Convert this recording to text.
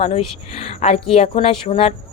মানুষ আর কি এখন আর সোনার।